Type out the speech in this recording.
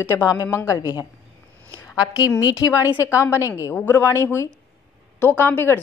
द्वितीय भाव में मंगल भी है। आपकी मीठी वाणी से काम बनेंगे, उग्रवाणी हुई तो काम बिगड़।